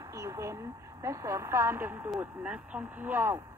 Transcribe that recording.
อีเวนต์และเสริมการดึงดูดนักท่องเที่ยว